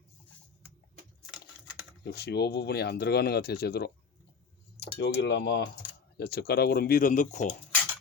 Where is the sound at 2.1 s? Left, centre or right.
Left.